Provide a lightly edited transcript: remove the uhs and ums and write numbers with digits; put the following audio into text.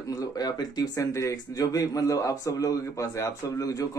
मतलब या फिर tips and tricks जो भी मतलब आप सब लोगों के पास है, आप सब लोग जो।